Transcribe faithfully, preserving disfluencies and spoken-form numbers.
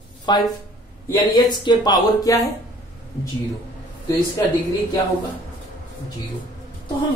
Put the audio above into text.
Five, यानी x के power क्या है? जीरो, तो इसका डिग्री क्या होगा? जीरो। तो हम।